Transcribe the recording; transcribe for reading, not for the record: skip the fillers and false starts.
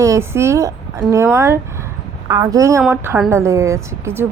AC নেওয়ার আগেই আমার ঠান্ডা লেগে গেছে। কিছু।